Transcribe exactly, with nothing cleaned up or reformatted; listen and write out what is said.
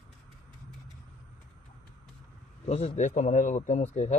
Entonces de esta manera lo tenemos que dejar.